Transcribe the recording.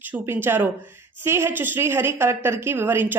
చూపించారు. సిహెచ్ శ్రీహరి కలెక్టర్కి వివరించారు.